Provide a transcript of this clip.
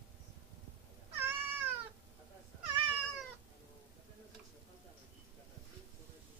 高橋さん、中山選手のパターの握り方、ずっと同じ。